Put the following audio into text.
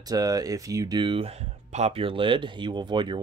If you do pop your lid, you will void your